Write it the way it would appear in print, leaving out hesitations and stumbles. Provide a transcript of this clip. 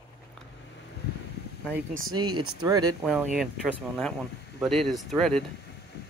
Now you can see it's threaded. Well, you can trust me on that one, but it is threaded.